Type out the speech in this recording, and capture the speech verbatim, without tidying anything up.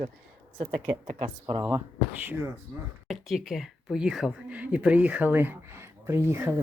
Це таке, така справа. Ясно. Тільки поїхав і приїхали, приїхали.